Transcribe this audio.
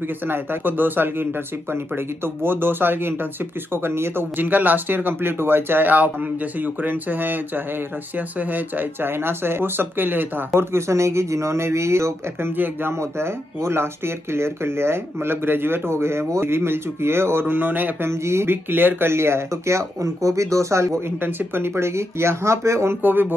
आया था को 2 साल की इंटर्नशिप करनी पड़ेगी। तो वो 2 साल की इंटर्नशिप किसको करनी है, तो जिनका last year complete हुआ है, चाहे आप हम जैसे यूक्रेन से हैं, चाहे रशिया से है, चाहे चाइना से है, वो सबके लिए था। फोर्थ क्वेश्चन है कि जिन्होंने भी जो FMG exam होता है वो last year clear कर लिया है, मतलब ग्रेजुएट हो गए हैं, वो डिग्री मिल चुकी है और उन्होंने FMG भी क्लियर कर लिया है, तो क्या उनको भी 2 साल वो इंटर्नशिप करनी पड़ेगी? यहाँ पे उनको भी।